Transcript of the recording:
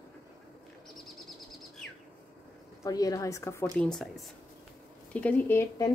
और ये रहा इसका 14 साइज़, ठीक है जी। 8, 10।